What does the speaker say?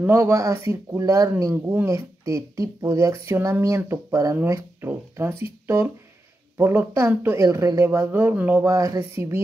No va a circular ningún tipo de accionamiento para nuestro transistor. Por lo tanto, el relevador no va a recibir.